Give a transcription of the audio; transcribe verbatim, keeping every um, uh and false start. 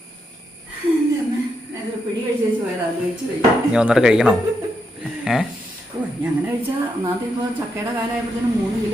എന്റെ അമ്മേ, ഞാനൊരു പിടി കഴിച്ചു വെച്ച് പോയതാ, അത് കഴിച്ചു പോയി. ഇനി ഒന്നുകൂടെ കഴിക്കണോ? ഏ? ഓ, ഇനി അങ്ങനെ കഴിച്ചാൽ ഒന്നാമത്തെ ഇപ്പോൾ ചക്കയുടെ കാലമായപ്പോഴത്തേനും മൂന്ന് കിലോ.